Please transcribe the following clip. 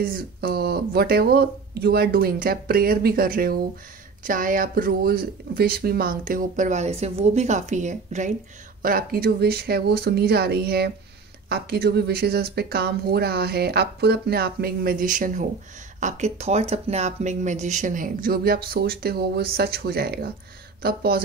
Is whatever you are doing, चाहे prayer भी कर रहे हो, चाहे आप रोज़ विश भी मांगते हो ऊपर वाले से, वो भी काफ़ी है, राइट। और आपकी जो विश है वो सुनी जा रही है, आपकी जो भी विशेज़ है उस पर काम हो रहा है। आप खुद अपने आप में एक मैजिशियन हो, आपके थॉट्स अपने आप में एक मैजिशियन है, जो भी आप सोचते हो वो सच हो जाएगा। तो आप पॉजिटिव।